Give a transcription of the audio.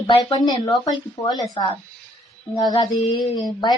భయపడి నేను లోపలికి పోలే సార్. ఇంకా అది బయట.